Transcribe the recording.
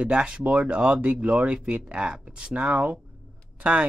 The dashboard of the GloryFit app. It's now time.